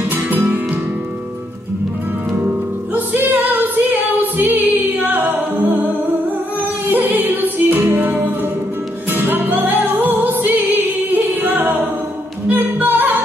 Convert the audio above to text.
Lucía, Lucía, Lucía, ay, Lucía, Paco de Lucía, el